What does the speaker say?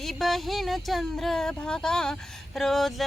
बहीण चंद्रभागा रोज.